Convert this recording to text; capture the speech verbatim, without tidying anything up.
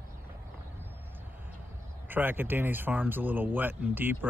Track at Danny's Farm's a little wet and deep.